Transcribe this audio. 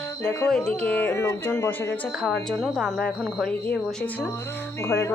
দেখো এদিকে লোকজন বসে গেছে খাওয়ার জন্য, তো আমরা এখন ঘরে গিয়ে বসেছিলাম। ঘরে।